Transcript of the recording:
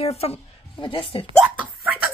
From a distance. What the frick?